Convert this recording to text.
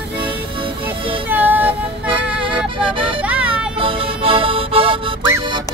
Семеновна помогает.